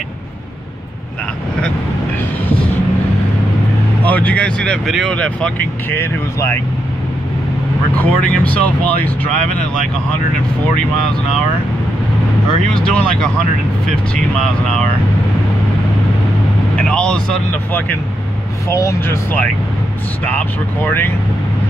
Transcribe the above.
Nah. Oh, did you guys see that video of that fucking kid who was like recording himself while he's driving at like 140 miles an hour? Or he was doing like 115 miles an hour. And all of a sudden the fucking phone just like stops recording.